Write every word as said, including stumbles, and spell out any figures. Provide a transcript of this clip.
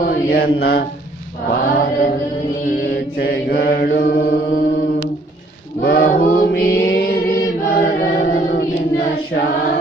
ಎನ್ನ ಪಾದಗಳು ಬಹು ಮೀರಿ ಬರಲು ನಿನ್ನ.